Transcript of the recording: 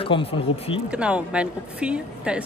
Kommt von Rupfi. Genau, mein Rupfi, der ist